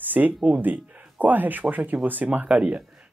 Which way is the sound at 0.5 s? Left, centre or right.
Right.